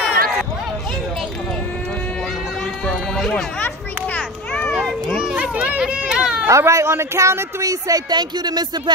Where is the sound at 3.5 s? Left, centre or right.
Centre.